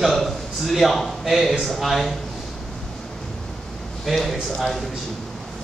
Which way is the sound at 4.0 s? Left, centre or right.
Centre.